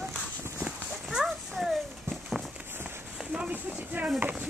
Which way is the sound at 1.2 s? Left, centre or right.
Centre.